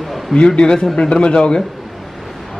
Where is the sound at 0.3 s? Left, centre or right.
Left.